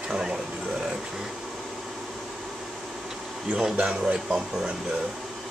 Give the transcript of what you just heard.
I don't want to do that, actually. You hold down the right bumper and